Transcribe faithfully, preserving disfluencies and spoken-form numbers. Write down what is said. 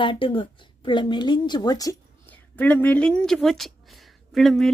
காட்டுங்க. பிள்ளை மெலிஞ்சு போச்சு, பிள்ளை மெலிஞ்சு போச்சு, பிள்ளை மெலி.